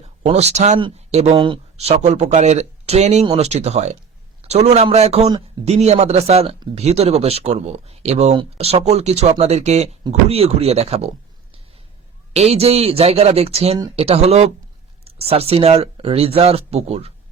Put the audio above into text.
অনুষ্ঠান এবং সকল প্রকারের ট্রেনিং অনুষ্ঠিত হয়। চলুন আমরা এখন দিনিয়া মাদ্রাসার ভিতরে প্রবেশ করব এবং সকল কিছু আপনাদেরকে ঘুরিয়ে ঘুরিয়ে দেখাবো। এই যেই জায়গাটা দেখছেন, এটা হলো ছারছীনার রিজার্ভ পুকুর।